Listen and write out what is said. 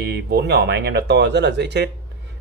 Thì vốn nhỏ mà anh em đặt to rất là dễ chết.